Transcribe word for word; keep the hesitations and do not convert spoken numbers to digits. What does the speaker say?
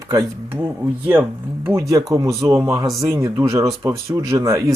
Є в будь-якому зоомагазині, дуже розповсюджена. І